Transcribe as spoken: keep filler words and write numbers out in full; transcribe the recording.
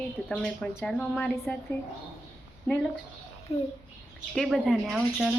તો તમે પણ ચાલો અમારી સાથે. નહીં લક્ષ કે બધાને આવો ચાલો.